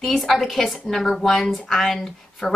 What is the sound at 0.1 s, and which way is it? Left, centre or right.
A woman's voice, centre.